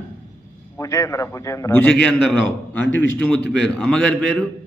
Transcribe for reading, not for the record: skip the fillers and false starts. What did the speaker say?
భుజేంద్ర. భుజగేంద్రరావు అంటే విష్ణుమూర్తి పేరు. అమ్మగారి పేరు?